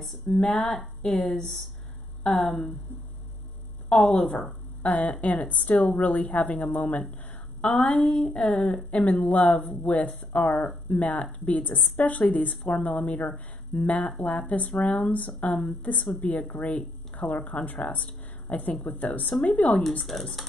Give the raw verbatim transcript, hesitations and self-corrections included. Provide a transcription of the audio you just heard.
Matte is um, all over, uh, and it's still really having a moment. I uh, am in love with our matte beads, especially these four millimeter matte lapis rounds. Um, this would be a great color contrast, I think, with those. So maybe I'll use those.